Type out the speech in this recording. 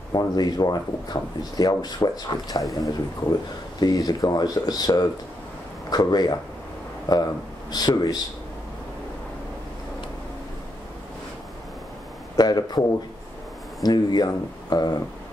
One of these rifle companies, the old Sweats Battalion as we call it, these are guys that have served Korea, Suris. They had a poor new young